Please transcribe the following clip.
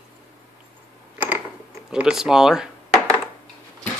A little bit smaller.